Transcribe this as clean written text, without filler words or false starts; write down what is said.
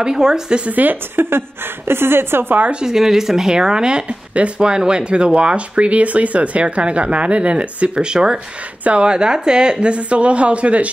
Hobby horse, this is it. This is it so far. She's gonna do some hair on it. This one went through the wash previously, so its hair kind of got matted and it's super short. So that's it. This is the little halter that